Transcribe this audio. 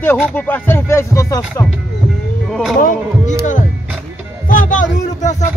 Derrubo pra 100 vezes, ô Sansão. Ih, caralho. Faz barulho pra essa.